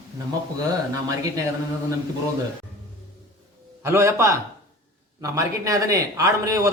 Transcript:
ನಮ್ಮಪ್ಪಗ ನಾ ಮಾರ್ಕೆಟ್ನ್ಯಾಗ ಅದನ್ನ ಅನ್ನೋದು ನಂಬಿಕೆ ಬರೋದು. ಹಲೋ ಯಪ್ಪ, ನಾ ಮಾರ್ಕೆಟ್ನ್ಯಾಗ ಅದನೇ, ಆಡ್ ಮರಿ.